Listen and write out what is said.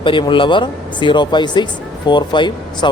താല്പര്യമുള്ളവർ 05645.